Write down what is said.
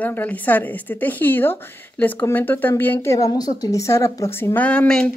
Realizar este tejido. Les comento también que vamos a utilizar aproximadamente